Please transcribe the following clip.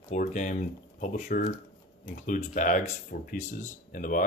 Board game publisher includes bags for pieces in the box.